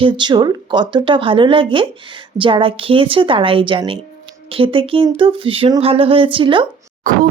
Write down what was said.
ঝোল কতটা ভালো লাগে যারা খেয়েছে তারাই জানে। খেতে কিন্তু ভীষণ ভালো হয়েছিল। খুব।